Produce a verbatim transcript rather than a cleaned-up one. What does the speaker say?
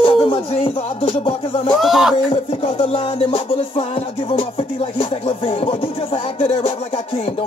In my jeans or Abdul Jabbar, cause I'm after Kareem. If he cross the line, then my bullet's flying. I'll give him my fifty like he's Zach LaVine. Boy, you just an actor that rap like Hakeem. Don't